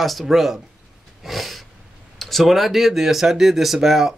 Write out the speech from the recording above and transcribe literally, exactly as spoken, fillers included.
The rub. So when I did this, I did this about